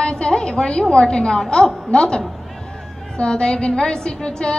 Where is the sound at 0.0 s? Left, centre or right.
Centre.